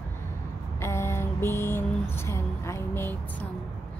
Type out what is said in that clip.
and beans, and I made some.